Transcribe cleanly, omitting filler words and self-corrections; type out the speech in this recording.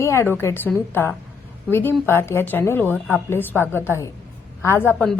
मी advocate Sunita, विधिमपात या चॅनेलवर आपले स्वागत आहे. आज आपण